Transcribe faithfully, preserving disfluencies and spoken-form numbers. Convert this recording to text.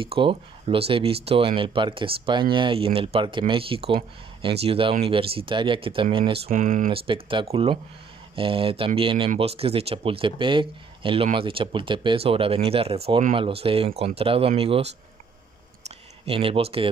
Los he visto en el Parque España y en el Parque México, en Ciudad Universitaria, que también es un espectáculo. Eh, también en Bosques de Chapultepec, en Lomas de Chapultepec, sobre Avenida Reforma, los he encontrado, amigos. En el Bosque de